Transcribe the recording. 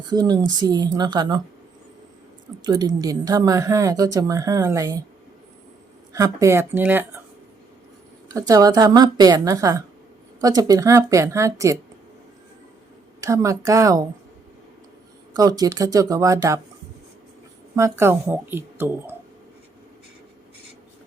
คือ14เนาะค่ะเนาะ ตัวเด่นๆ ถ้ามา5ก็จะมา5อะไร58นี่แหละ ก็จะว่าถ้ามา8นะคะ ก็จะเป็น58 57ถ้ามา9 97เขาเจ้าก็ว่าดับ มา96อีกตัว